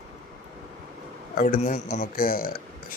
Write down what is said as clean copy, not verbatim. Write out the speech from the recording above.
അവിടുന്ന് നമുക്ക്.